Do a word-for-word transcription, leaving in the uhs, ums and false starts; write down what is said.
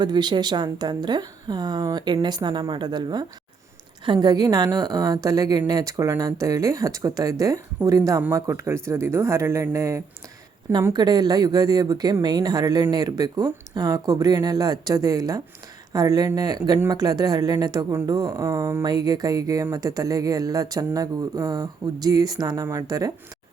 ವಿಶೇಷ ಅಂತಂದರೆ ಎಣ್ಣೆ ಸ್ನಾನ ಮಾಡೋದಲ್ವ, ಹಾಗಾಗಿ ನಾನು ತಲೆಗೆ ಎಣ್ಣೆ ಹಚ್ಕೊಳ್ಳೋಣ ಅಂತ ಹೇಳಿ ಹಚ್ಕೋತಾ ಇದ್ದೆ. ಊರಿಂದ ಅಮ್ಮ ಕೊಟ್ಟು ಕಳಿಸಿರೋದು ಇದು ಹರಳೆಣ್ಣೆ. ನಮ್ಮ ಕಡೆ ಎಲ್ಲ ಯುಗಾದಿ ಹಬ್ಬಕ್ಕೆ ಮೇಯ್ನ್ ಹರಳೆಣ್ಣೆ ಇರಬೇಕು, ಕೊಬ್ಬರಿ ಎಣ್ಣೆ ಎಲ್ಲ ಹಚ್ಚೋದೇ ಇಲ್ಲ. ಹರಳೆಣ್ಣೆ ಗಂಡು ಮಕ್ಕಳಾದರೆ ಹರಳೆಣ್ಣೆ ತೊಗೊಂಡು ಮೈಗೆ, ಕೈಗೆ ಮತ್ತು ತಲೆಗೆ ಎಲ್ಲ ಚೆನ್ನಾಗಿ ಉಜ್ಜಿ ಸ್ನಾನ ಮಾಡ್ತಾರೆ.